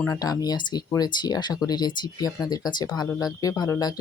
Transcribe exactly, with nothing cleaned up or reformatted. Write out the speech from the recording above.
ভুনাটা আমি আজকে করেছি। আশা করি রেসিপি আপনাদের কাছে ভালো লাগবে। ভালো লাগলে।